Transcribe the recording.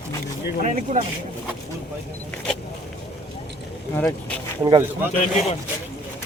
Right. వెనకాల.